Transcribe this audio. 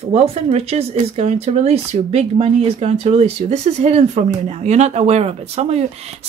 Wealth and riches is going to release you. Big money is going to release you. This is hidden from you now. You're not aware of it. Some of you,